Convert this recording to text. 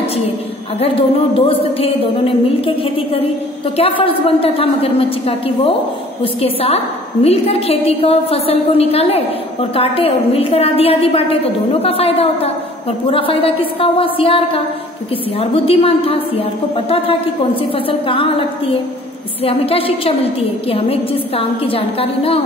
चाहिए। अगर दोनों दोस्त थे, दोनों ने मिल के खेती करी, तो क्या फर्ज बनता था मगरमच्छ का कि वो उसके साथ मिलकर खेती का फसल को निकाले और काटे और मिलकर आधी आधी बांटे, तो दोनों का फायदा होता। पर पूरा फायदा किसका हुआ? सियार का, क्योंकि सियार बुद्धिमान था, सियार को पता था कि कौन सी फसल कहाँ लगती है। इससे हमें क्या शिक्षा मिलती है कि हमें जिस काम की जानकारी न हो।